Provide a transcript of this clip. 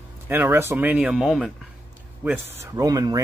And a WrestleMania moment with Roman Reigns.